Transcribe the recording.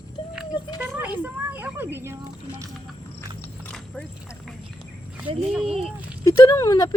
Tara, isamahi ako. Hindi niya ako sinasama. First attempt. Dali. Itanong mo na.